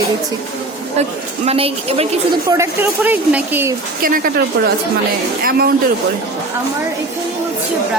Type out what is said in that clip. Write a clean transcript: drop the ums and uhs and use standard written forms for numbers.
দিচ্ছি। তো মানে এবার কি শুধু প্রোডাক্টের উপরে নাকি কেনাকাটার উপরে আছে, মানে অ্যামাউন্টের উপরে? আমার এখানে হচ্ছে।